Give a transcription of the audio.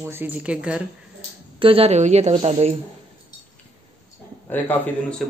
मौसी जी के घर। क्यों जा रहे हो ये तो बता दो ही। अरे काफी दिनों से।